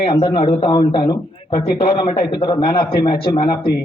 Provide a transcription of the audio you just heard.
అందరిని అడుగుతూ ఉంటాను. ప్రతి టోర్నమెంట్ అయిపోయిన తర్వాత man of the match, man of the